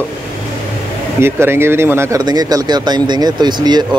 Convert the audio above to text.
ये करेंगे भी नहीं, मना कर देंगे, कल का टाइम देंगे, तो इसलिए।